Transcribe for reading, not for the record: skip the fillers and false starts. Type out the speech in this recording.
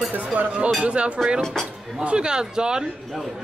Oh, just Alfredo. What you got, Jordan?